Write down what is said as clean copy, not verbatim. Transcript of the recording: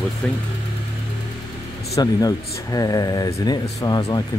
Would think. There's certainly no tears in it as far as I can